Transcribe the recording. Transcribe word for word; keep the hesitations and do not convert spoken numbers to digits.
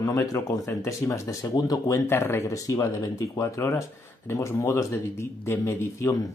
Cronómetro con centésimas de segundo, cuenta regresiva de veinticuatro horas. Tenemos modos de, de medición.